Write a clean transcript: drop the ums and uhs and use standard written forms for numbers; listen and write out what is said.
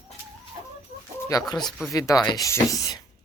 Як розповідає щось.